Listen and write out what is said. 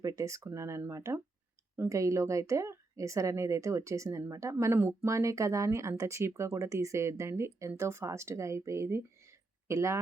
పెట్టేసుకున్నాను అనమాట. ఇంకా ఈలోగా అయితే ఎసరు అనేది అయితే వచ్చేసింది అనమాట. మనం ఉప్మానే కదా అని అంత చీప్గా కూడా తీసేయద్దండి, ఎంతో ఫాస్ట్గా అయిపోయేది. ఎలా.